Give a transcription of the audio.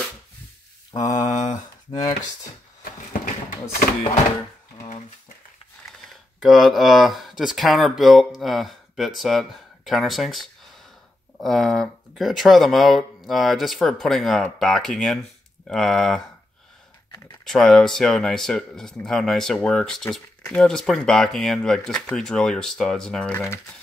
Next, let's see here. Got just counterbuilt bit set countersinks. Gonna try them out just for putting backing in. Try it out, see how nice it works. Just, yeah, just putting backing in, like just pre-drill your studs and everything.